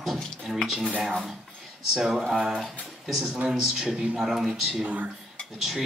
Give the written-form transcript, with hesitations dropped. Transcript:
And reaching down. So this is Lynn's tribute not only to the tree.